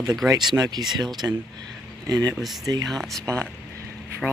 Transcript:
The Great Smokies Hilton, and it was the hot spot for